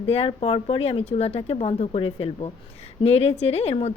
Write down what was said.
দেওয়ার পরপরই আমি চুলাটাকে বন্ধ করে ফেলবো। নেড়ে চেড়ে এর মধ্যে।